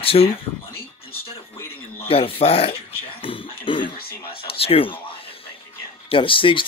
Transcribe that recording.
2. Got a 5. Excuse me. Got a 6.